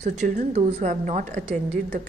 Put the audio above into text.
So children, those who have not attended the